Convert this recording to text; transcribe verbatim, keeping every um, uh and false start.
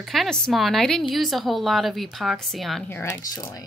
Kind of small, and I didn't use a whole lot of epoxy on here actually.